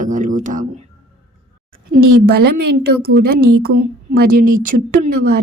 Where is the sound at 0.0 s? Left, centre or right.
Right.